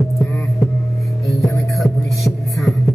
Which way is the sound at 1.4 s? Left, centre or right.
Centre.